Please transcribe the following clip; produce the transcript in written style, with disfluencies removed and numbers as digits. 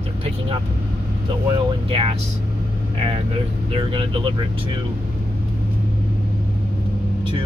They're picking up the oil and gas, and they're going to deliver it to